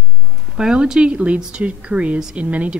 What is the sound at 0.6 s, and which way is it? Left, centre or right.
Speech, centre.